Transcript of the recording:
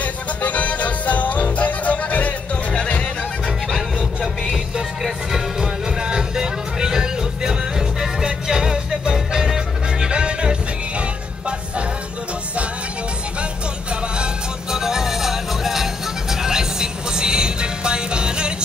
De niños a hombres rompiendo cadenas, y van los chapitos creciendo a lo grande, brillan los diamantes, cachas de panteras, y van a seguir pasando los años, y van con trabajo todo a lograr. Nada es imposible pa' Iván.